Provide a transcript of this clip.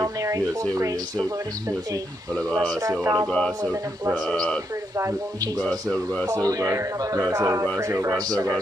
Mary, full of grace, the Lord is with thee. Blessed art thou among women, and blessed is the fruit of thy womb, Jesus. Holy Mary, Mother of God, pray for us sinners,